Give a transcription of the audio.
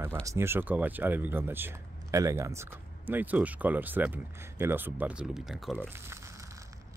Was nie szokować, ale wyglądać elegancko. No i cóż, kolor srebrny. Wiele osób bardzo lubi ten kolor.